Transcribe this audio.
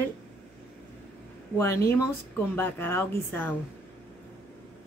Guanimos con bacalao guisado.